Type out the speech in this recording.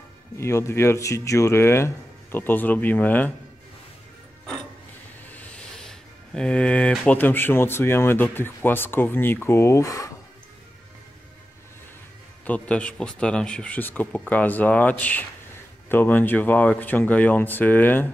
I odwiercić dziury. To zrobimy. Potem przymocujemy do tych płaskowników. To też postaram się wszystko pokazać. To będzie wałek wciągający.